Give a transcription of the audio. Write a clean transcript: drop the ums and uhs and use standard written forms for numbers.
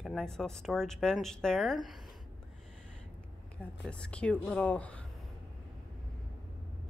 Got a nice little storage bench there. Got this cute little